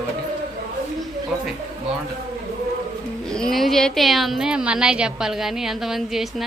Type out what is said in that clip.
కాబట్టి పర్ఫెక్ట్, బాగుంటుంది. నువ్వు చేస్తే ఏముంది, మా అన్నయ్య చెప్పాలి కానీ ఎంతమంది చేసినా.